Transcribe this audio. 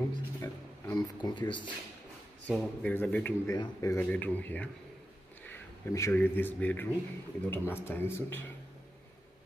I'm confused. So there is a bedroom there, there is a bedroom here. Let me show you this bedroom without a master ensuite.